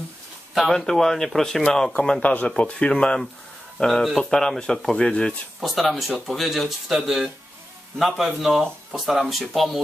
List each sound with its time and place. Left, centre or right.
0.6 s speech: centre
3.7 s speech: centre
5.6 s speech: centre